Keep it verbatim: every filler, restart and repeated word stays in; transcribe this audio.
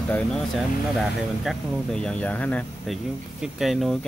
Từ nó sẽ nó đạt thì mình cắt luôn từ dần dần hết anh em. Thì cái, cái cây nuôi.